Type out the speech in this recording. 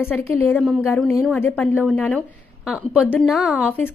సరికి లేదమ్మమ్మ గారు, నేను అదే పనిలో ఉన్నాను, పొద్దున్న ఆఫీస్.